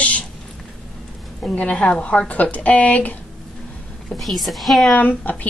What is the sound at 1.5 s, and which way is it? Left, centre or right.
A woman's voice, left.